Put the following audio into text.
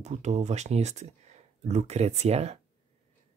To właśnie jest Lukrecja.